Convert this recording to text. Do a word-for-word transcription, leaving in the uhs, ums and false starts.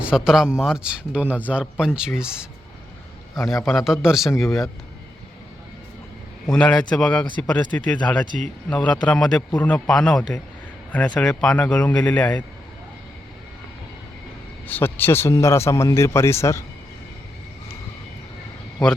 सतरा मार्च दोन हजार पंचवीस आणि आपण आता दर्शन घेऊयात. उन्हाळ्याचं बघा कशी परिस्थिती आहे झाडाची. नवरात्रामध्ये पूर्ण पानं होते आणि सगळे पानं गळून गेलेले आहेत. स्वच्छ सुंदर असा मंदिर परिसर. वर.